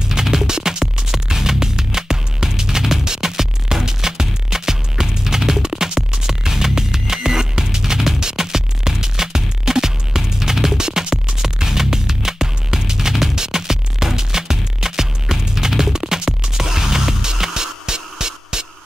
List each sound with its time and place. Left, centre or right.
0.1 s music: centre
11.4 s music: centre